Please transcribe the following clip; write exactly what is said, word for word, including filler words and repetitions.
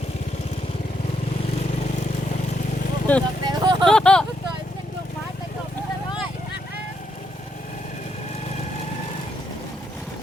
แต่โอ้ ต่อยมันยกไม้แต่ยกไม่ได้.